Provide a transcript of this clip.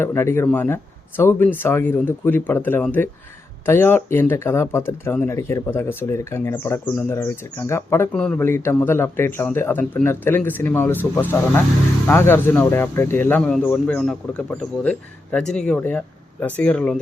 நடிகருமான சௌபின் சாகிர் வந்து கூலி படத்தில் வந்து தயாள் என்ற கதாபாத்திரத்தில் வந்து நடிக்க இருப்பதாக சொல்லியிருக்காங்க என படக்குழு வந்து அறிவிச்சிருக்காங்க. படக்குழு வெளியிட்ட முதல் அப்டேட்டில் வந்து அதன் பின்னர் தெலுங்கு சினிமாவில் சூப்பர் ஸ்டாரான நாகார்ஜுனாவுடைய அப்டேட் எல்லாமே வந்து ஒன் பை ஒன்னாக கொடுக்கப்பட்ட போது ரஜினியுடைய ரசிகர்கள் வந்து